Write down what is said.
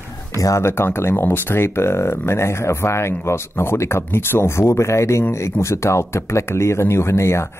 Ja, dat kan ik alleen maar onderstrepen. Mijn eigen ervaring was, nou goed, ik had niet zo'n voorbereiding. Ik moest de taal ter plekke leren in Nieuw-Guinea.